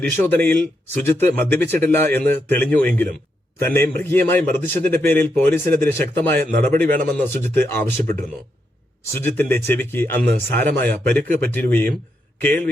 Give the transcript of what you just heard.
പരിശോധനയിൽ സുജിത്ത് മദ്യപിച്ചിട്ടില്ല എന്ന് തെളിഞ്ഞു എങ്കിലും തന്നെ മൃഗീയമായി മർദ്ദിച്ചതിന്റെ പേരിൽ പോലീസിനെതിരെ ശക്തമായ നടപടി വേണമെന്ന് സുജിത്ത് ആവശ്യപ്പെട്ടിരുന്നു. സുജിത്തിന്റെ ചെവിക്ക് അന്ന് സാരമായ പരിക്ക് പറ്റിരുകയും കേൾവി